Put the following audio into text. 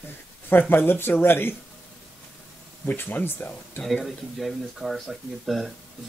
My lips are ready. Which ones, though? Yeah, I gotta keep driving this car so I can get the.